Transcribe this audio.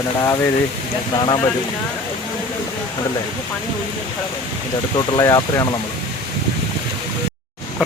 ഡാവേത് കാണാൻ പറ്റും, കണ്ടല്ലേ? ഇതിന്റെ അടുത്തോട്ടുള്ള യാത്രയാണ് നമ്മൾ.